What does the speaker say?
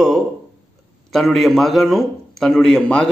தன்னுடைய மகனும் தன்னுடைய